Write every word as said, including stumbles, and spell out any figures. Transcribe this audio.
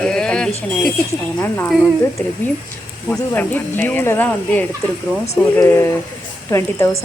Condition ஆகிடுச்சு. So அதனால் நாங்கள் வந்து திரும்பியும் புது வண்டி டியூவில் தான் வந்து எடுத்துருக்குறோம். ஸோ ஒரு டுவெண்ட்டி தௌசண்ட்.